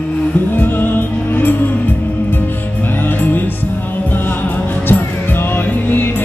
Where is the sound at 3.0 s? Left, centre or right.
Left.